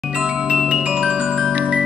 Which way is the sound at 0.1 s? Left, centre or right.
Right.